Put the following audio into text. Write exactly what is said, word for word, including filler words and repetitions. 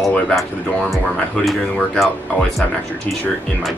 All the way back to the dorm. I wear my hoodie during the workout. I always have an extra t-shirt in my